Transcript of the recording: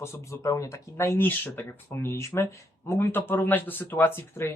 Sposób zupełnie taki najniższy, tak jak wspomnieliśmy. Mógłbym to porównać do sytuacji, w której